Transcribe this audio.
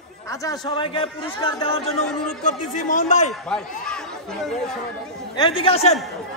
আচ্ছা, সবাইকে পুরস্কার দেওয়ার জন্য অনুরোধ করতেছি। মোহন ভাই, এইদিকে আসেন।